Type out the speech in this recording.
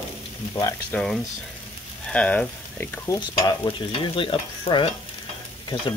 Blackstones have a cool spot, which is usually up front because the